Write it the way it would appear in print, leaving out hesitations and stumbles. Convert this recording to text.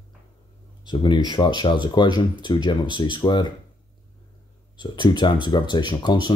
So we're going to use Schwarzschild's equation, 2gm over c squared. So 2 times the gravitational constant.